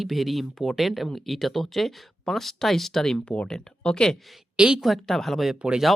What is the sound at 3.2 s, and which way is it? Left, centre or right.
Speech, left.